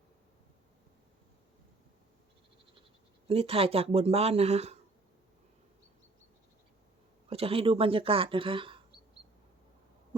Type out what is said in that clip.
อันนี้ถ่ายจากบนบ้านนะคะ ก็จะให้ดูบรรยากาศนะคะ